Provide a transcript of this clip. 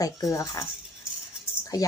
ส่เกลือค่ะ ขย